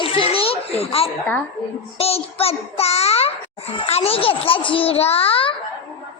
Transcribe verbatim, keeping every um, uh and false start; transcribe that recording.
दालचिनी, तेजपत्ता. तेजपत्ता आणि घेतला जिरा.